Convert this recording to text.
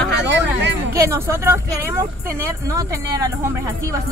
Que nosotros queremos tener, no tener a los hombres así,